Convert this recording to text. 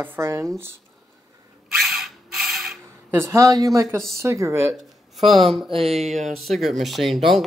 Friends, is how you make a cigarette from a cigarette machine. Don't